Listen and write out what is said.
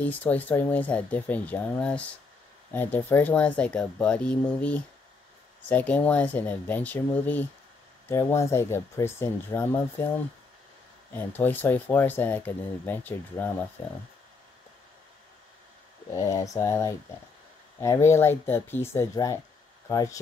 These Toy Story movies have different genres. Like the first one is like a buddy movie. Second one is an adventure movie. Third one's like a prison drama film. And Toy Story 4 is like an adventure drama film. Yeah, so I like that. I really like the piece of dry car.